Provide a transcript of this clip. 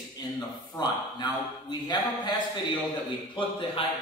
In the front. Now, we have a past video that we put the